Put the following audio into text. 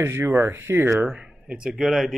As you are here, it's a good idea.